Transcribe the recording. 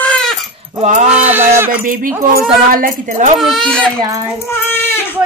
वाह भाई, बेबी को संभालना कितना मुश्किल है यार।